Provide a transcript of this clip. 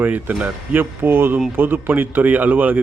வைத்தனர். எப்போதும் பொதுப்பணித்துறை அலுவலக.